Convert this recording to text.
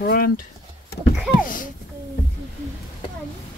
Front. Okay, it's going to be fun.